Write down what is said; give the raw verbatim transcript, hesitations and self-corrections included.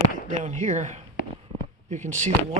I get down here, you can see the water.